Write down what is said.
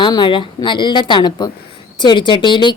മഴ, നല്ല തണുപ്പും. ചെടിച്ചട്ടിയിൽ.